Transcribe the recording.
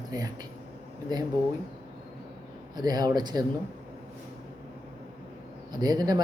യാത്രയാക്കി. അദ്ദേഹം പോയി. അദ്ദേഹം അവിടെ ചെന്നു. അദ്ദേഹത്തിന്റെ.